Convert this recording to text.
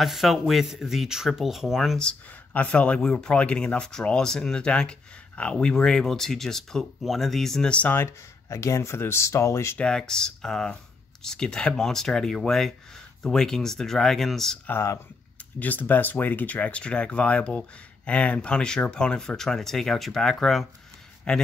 I felt with the triple horns, I felt like we were probably getting enough draws in the deck. We were able to just put one of these in the side. Again, for those stallish decks, just get that monster out of your way. The Wakings, the Dragons, just the best way to get your extra deck viable and punish your opponent for trying to take out your back row. And